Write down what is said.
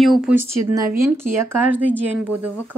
Не упустить новинки, я каждый день буду выкладывать.